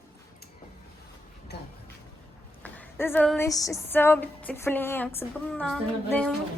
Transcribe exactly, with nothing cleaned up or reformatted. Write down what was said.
Так. Залиши собі ці флекси, бо нам Устина, бери.